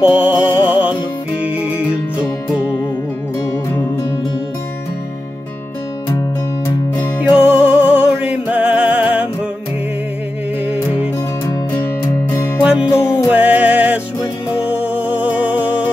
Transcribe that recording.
Upon the fields of gold. You'll remember me when the west wind moans.